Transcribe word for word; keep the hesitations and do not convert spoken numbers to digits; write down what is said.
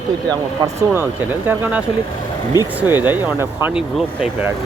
এটা আমার personal channel, যার কারণে আসলে মিক্স হয়ে যায়, অনেক ফানি ভ্লগ টাইপের আর কি।